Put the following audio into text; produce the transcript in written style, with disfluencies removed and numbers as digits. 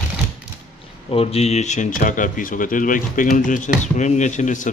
और जी ये शहंशाह का पीस हो गया। तो इस बाइक की पैकिंग।